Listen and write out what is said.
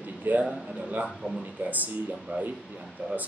Ketiga adalah komunikasi yang baik di antara.